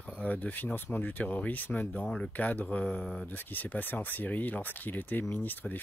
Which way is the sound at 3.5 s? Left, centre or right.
Left.